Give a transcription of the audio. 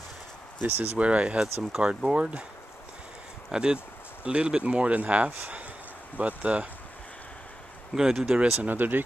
This is where I had some cardboard. I did a little bit more than half, but I'm gonna do the rest another day.